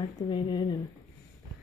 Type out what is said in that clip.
Activated and.